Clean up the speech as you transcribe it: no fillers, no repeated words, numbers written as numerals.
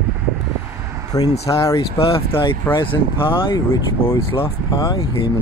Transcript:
Prince Harry's birthday present pie, Rich Boys Loft pie, him and